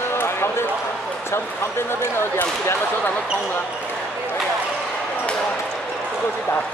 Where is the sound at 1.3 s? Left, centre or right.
Left.